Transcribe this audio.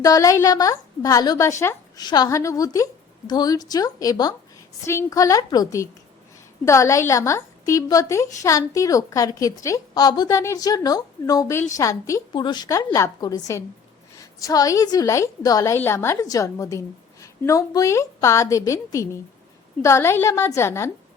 দলাই লামা ভালোবাসা, সহানুভূতি, ধৈর্য এবং শৃঙ্খলার প্রতীক। দলাই লামা তিব্বতে শান্তি রক্ষার ক্ষেত্রে অবদানের জন্য নোবেল শান্তি পুরস্কার লাভ করেছেন। 6ই জুলাই দলাই লামার জন্মদিন, 90-এ পা দেবেন তিনি। দলাই লামা জানান,